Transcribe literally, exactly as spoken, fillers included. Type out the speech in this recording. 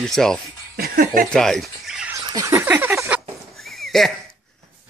Yourself. Hold tight. Yeah.